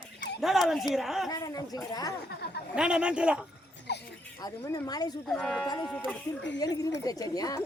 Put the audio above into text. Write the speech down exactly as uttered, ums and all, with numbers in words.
என்னடா நினைச்சுக்கிறா? என்னடா நினைச்சுக்கிறா? நானா மென்டலா? அது முன்ன மலை சுத்தணும், தலை சுத்தணும், திருப்பி எனக்கு இருபத்தி.